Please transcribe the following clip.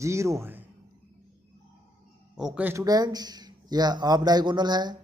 0 है। Okay students, यह of diagonal है।